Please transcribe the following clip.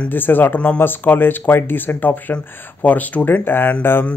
This is autonomous college, quite decent option for student. And